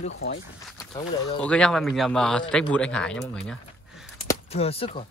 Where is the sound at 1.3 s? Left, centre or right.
Centre.